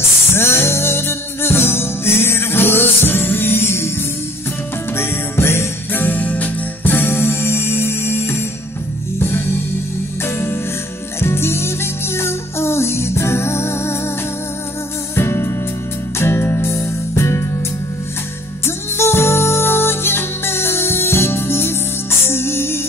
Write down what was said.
Said I knew it was me. May you make me feel like giving you all you got. The more you make me feel.